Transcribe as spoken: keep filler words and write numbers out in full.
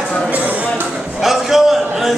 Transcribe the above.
How's it going?